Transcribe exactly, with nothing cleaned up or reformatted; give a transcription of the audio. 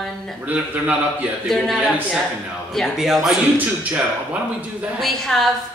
They're, they're not up yet. They will be any They're not up yet. second now, though. Yeah. We'll be out soon. My YouTube channel. Why don't we do that? We have.